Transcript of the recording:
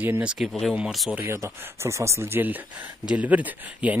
ديال الناس كيبغيو يمارسوا الرياضة في الفصل ديال البرد. يعني.